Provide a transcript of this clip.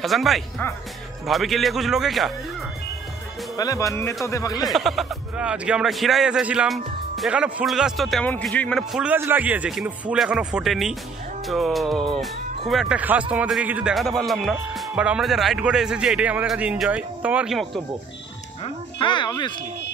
হাসান ভাই, भाभी के लिए कुछ लोगे क्या? पहले बनने तो दे पगले। আজকে আমরা খিরাই এসেছিলাম। এখানে ফুল গাছ তো তেমন কিছুই, মানে ফুল গাছ লাগিয়েছে কিন্তু ফুল এখনো ফোটেনি, তো খুব একটা খাস তোমাদেরকে কিছু দেখাতে পারলাম না। বাট আমরা যে রাইড করে এসেছি এটাই আমাদের কাছে এনজয়। তোমার কি বক্তব্য? হ্যাঁ, অবভিয়াসলি।